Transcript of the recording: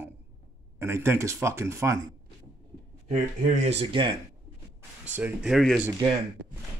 And they think it's fucking funny. Here he is again. See, here he is again.